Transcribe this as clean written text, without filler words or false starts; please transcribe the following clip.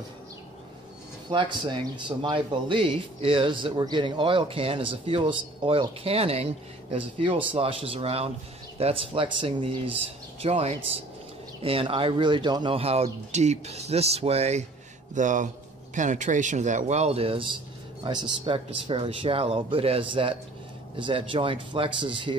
Flexing. So my belief is that we're getting oil can as the fuel oil canning as the fuel sloshes around. That's flexing these joints, and I really don't know how deep this way the penetration of that weld is. I suspect it's fairly shallow, but as that joint flexes here.